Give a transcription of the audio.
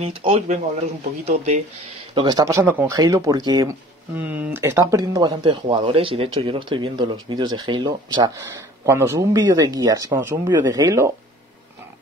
Hoy vengo a hablaros un poquito de lo que está pasando con Halo porque están perdiendo bastantes jugadores y de hecho yo no estoy viendo los vídeos de Halo. O sea, cuando subo un vídeo de Gears, cuando subo un vídeo de Halo,